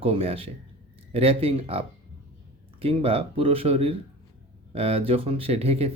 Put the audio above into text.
কমে আসে। Wrapping up কিংবা পুরো শরীর যখন সে ঢেকে।